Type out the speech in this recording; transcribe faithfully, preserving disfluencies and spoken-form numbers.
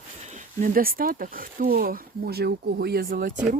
Недостаток, хто, може, у кого є золоті.